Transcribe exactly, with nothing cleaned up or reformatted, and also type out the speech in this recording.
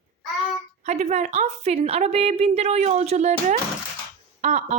Hadi ver. Aferin. Arabaya bindir o yolcuları. Aa.